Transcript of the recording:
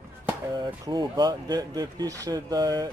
Kluba, gde piše da je